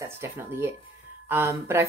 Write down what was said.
That's definitely it. But I